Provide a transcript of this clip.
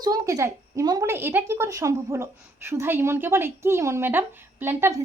চমকে যায়। ইমন বলে, এটা কি করে সম্ভব হলো? সুধা ইমনকে বলে, কি ইমন ম্যাডাম, প্ল্যানটা